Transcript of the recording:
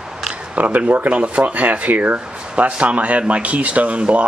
But I've been working on the front half here. Last time I had my keystone block.